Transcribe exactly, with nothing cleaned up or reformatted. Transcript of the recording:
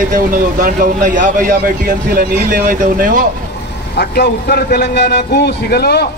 అయితే ఉన్నదో దాంట్లో ఉన్న యాభై యాభై టీఎంసీల నీళ్ళు ఏవైతే ఉన్నాయో అట్లా ఉత్తర తెలంగాణకు సిగలో.